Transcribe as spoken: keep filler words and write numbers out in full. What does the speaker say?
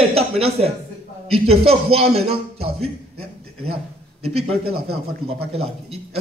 Étape maintenant, c'est, il te fait voir maintenant, tu as vu, regarde, depuis qu'elle a fait enfant, tu ne vois pas qu'elle a vieilli.